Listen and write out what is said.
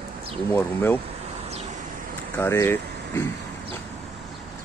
Umărul meu, care